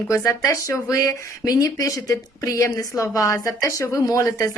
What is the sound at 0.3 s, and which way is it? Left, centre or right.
Speech, left.